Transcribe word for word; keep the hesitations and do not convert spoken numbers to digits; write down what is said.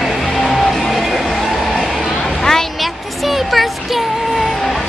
I'm at the Sabres game.